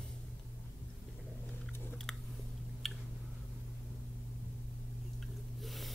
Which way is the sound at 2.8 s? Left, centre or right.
Centre.